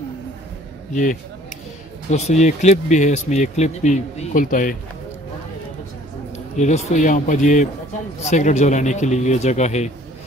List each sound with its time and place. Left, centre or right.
2.0 s speech: left
6.3 s speech: left